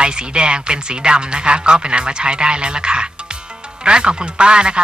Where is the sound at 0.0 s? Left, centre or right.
Right.